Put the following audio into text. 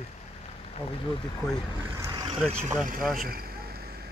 Ovi ljudi koji treći dan traže.